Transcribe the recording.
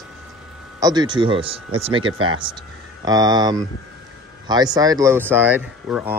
I'll do two hose. Let's make it fast. High side, low side, we're on.